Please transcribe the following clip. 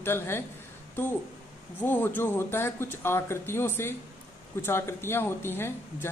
है तो वो जो होता है कुछ आकृतियों से, कुछ आकृतियां होती हैं।